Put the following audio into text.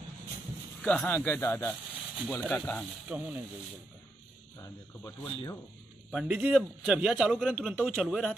कहाँ गए दादा गोलका, कहाँ गए? कहूँ नहीं गई गोलका। कहाँ देखो बटुआ लिहो। पंडित जी जब चबिया चालू करें तुरंत वो चलुए रहा।